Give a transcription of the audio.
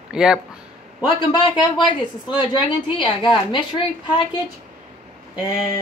Yep. Welcome back, everybody. This is Little Dragon Tea. I got a mystery package. And